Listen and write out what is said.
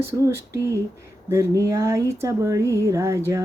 सृष्टी, धरणी आईचा बळी राजा.